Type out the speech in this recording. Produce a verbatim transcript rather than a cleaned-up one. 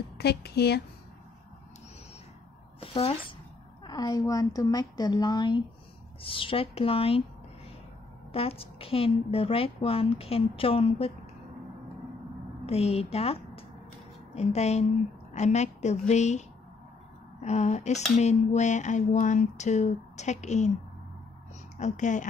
Take here. First, I want to make the line, straight line that can, the red one can join with the dot, and then I make the V. Uh, it means where I want to take in. Okay.